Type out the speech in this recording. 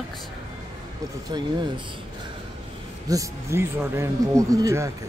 But the thing is, these are the imported jackets.